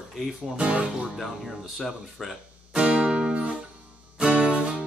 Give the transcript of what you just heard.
A form bar chord down here in the 7th fret.